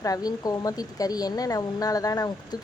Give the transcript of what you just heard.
பிரவீன் கோவமாக திட்டிக்காரு, என்ன நான் உன்னால தான் நான் தூக்கி.